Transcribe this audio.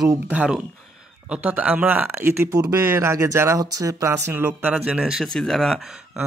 রূপ ধারণ। অর্থাৎ আমরা ইতিপূর্বে এর আগে যারা হচ্ছে প্রাচীন লোক তারা জেনে এসেছি, যারা